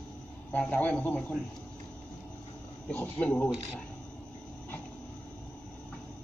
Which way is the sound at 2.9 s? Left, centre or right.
Left.